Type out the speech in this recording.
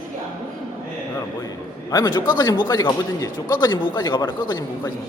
나는 보이지. 아니면 저 꺾어진 부분까지 가보든지. 저 꺾어진 부분까지 가봐라. 꺾어진 부분까지.